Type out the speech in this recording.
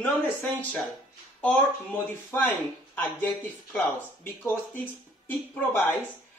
Non-essential or modifying adjective clause because it provides